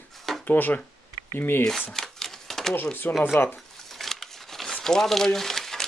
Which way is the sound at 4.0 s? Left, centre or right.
Centre.